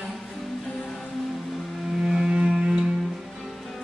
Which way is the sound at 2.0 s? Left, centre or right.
Centre.